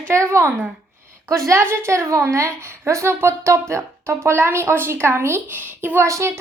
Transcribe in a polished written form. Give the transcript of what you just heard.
Czerwone. Koźlarze czerwone rosną pod topolami osikami i właśnie.